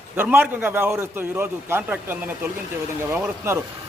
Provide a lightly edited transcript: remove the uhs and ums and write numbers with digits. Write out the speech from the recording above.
దుర్మార్గంగా వ్యవహరిస్తూ ఈరోజు కాంట్రాక్ట్ అందరినీ తొలగించే విధంగా వ్యవహరిస్తున్నారు.